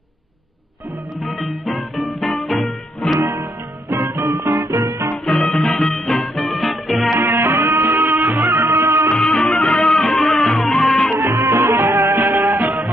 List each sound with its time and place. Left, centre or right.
1.2 s music: centre
3.2 s music: right
4.3 s music: right
5.2 s music: centre
7.2 s music: right
9.2 s music: centre
11.1 s music: right